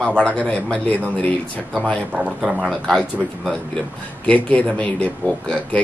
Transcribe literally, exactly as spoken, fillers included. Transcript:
Vadakara M L A എന്ന നിലയിൽ ശക്തമായ പ്രവർത്തനമാണ് കാഴ്ചവെക്കുന്നതെങ്കിലും കെ കെ രമയുടെ പോക്ക് കെ.